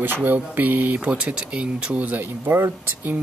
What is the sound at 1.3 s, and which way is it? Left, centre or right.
Speech, centre.